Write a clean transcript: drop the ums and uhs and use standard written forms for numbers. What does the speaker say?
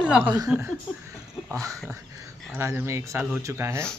और आज हमें 1 साल हो चुका है।